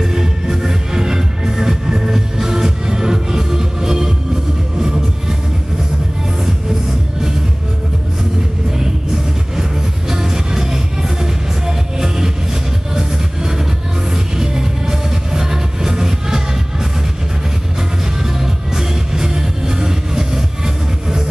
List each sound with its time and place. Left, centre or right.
0.0 s music: centre
9.6 s music: centre
18.2 s music: centre